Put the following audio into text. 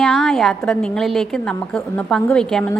ആ യാത്ര നിങ്ങളിലേക്ക് നമുക്ക് ഒന്ന് പങ്കുവയ്ക്കാമെന്ന്.